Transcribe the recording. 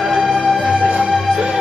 (no speech)